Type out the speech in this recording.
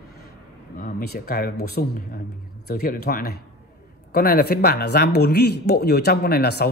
Mình sẽ cài bổ sung này. Mình giới thiệu điện thoại này. Con này là phiên bản là RAM 4GB, bộ nhớ trong con này là 6.